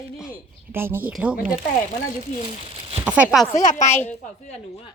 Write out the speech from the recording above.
นี่ ได้นี่อีกลูกหนึ่ง มันจะแตกมั้ยล่ะยุพิน เอาใส่เป่าเสื้อไป เออเป่าเสื้อหนูอะ